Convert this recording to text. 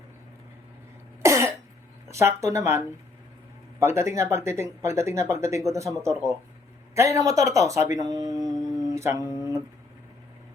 Sakto naman, pagdating na pagdating ko dun sa motor ko, "Kayo ng motor to?" sabi nung isang.